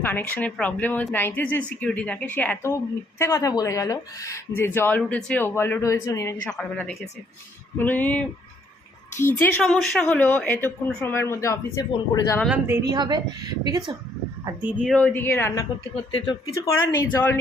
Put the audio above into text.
কানেকশানের problem হয়েছে। নাইটে যে সিকিউরিটি থাকে সে এত মিথ্যে কথা বলে গেল যে জল উঠেছে, ওভারলোড হয়েছে, উনি নাকি সকালবেলা দেখেছে। মানে কী যে সমস্যা হলো এতক্ষণ সময়ের মধ্যে। অফিসে ফোন করে জানালাম দেরি হবে, ঠিক আছে। আর দিদিরও ওইদিকে রান্না করতে করতে তো কিছু করার নেই, জল।